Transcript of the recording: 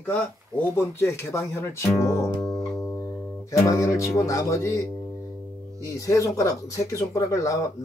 그러니까 5번째 개방현을 치고 나머지 이 세 손가락, 새끼손가락을